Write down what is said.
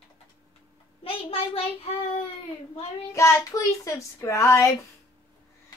Make my way home. Where is... Guys, please subscribe.